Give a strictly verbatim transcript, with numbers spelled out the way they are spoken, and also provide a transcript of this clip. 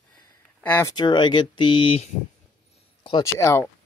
after I get the clutch out.